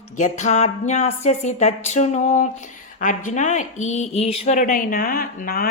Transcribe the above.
యథా జ్ఞాస్యసి తచ్ఛృణు. అర్జున, ఈ ఈశ్వరుడైన నా